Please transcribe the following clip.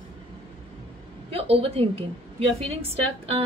You're overthinking. You're feeling stuck.